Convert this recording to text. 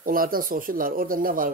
Onlardan soruşurlar, orada nə var?